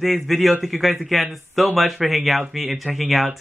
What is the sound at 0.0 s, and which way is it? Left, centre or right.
Speech, centre.